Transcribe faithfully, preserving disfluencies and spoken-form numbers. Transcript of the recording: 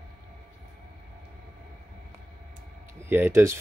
Yeah, it does.